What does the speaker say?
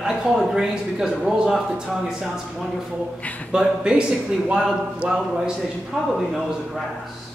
I call it grains because it rolls off the tongue, it sounds wonderful. But basically, wild rice, as you probably know, is a grass.